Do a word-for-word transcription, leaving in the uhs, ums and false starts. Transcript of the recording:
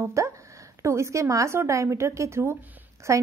Of the two. इसके मास और diameter के थ्रू।